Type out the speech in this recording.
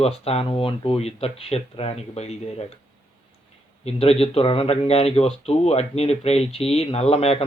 వస్తాను అంటూ యుద్ధక్షేత్రానికి బయలుదేరాడు. ఇంద్రజిత్తు రణరంగానికి వస్తూ అగ్నిని ప్రేల్చి నల్ల మేకను.